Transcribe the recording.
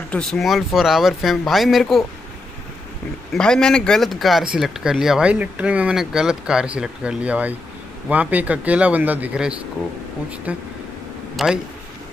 Too small for our fam. भाई मेरे को, भाई मैंने गलत कार सिलेक्ट कर लिया भाई, लिटरली में मैंने गलत कार सिलेक्ट कर लिया भाई। वहाँ पे एक अकेला बंदा दिख रहा है, इसको पूछते हैं भाई।